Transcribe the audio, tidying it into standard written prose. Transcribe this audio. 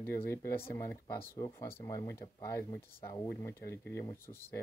Deus aí pela semana que passou, que foi uma semana de muita paz, muita saúde, muita alegria, muito sucesso.